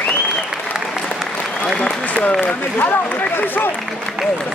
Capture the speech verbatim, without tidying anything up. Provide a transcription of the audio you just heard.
Alors, le mec chaud.